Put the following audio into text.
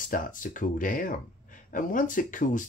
Starts to cool down. And once it cools